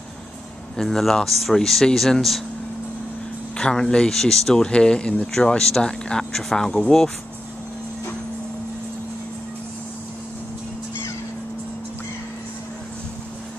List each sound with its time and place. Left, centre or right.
0.7 s speech: centre
3.5 s speech: centre
4.6 s speech: centre